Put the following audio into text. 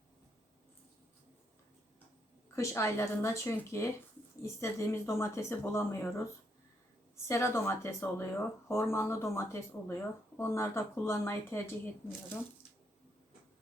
Kış aylarında çünkü istediğimiz domatesi bulamıyoruz. Sera domates oluyor, hormonlu domates oluyor. Onları da kullanmayı tercih etmiyorum.